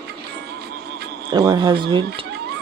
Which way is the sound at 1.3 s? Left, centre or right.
Centre.